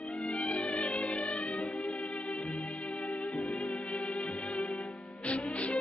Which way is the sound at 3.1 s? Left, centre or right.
Left.